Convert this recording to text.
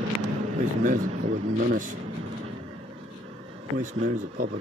Waste Management Public Menace. Waste Management Public.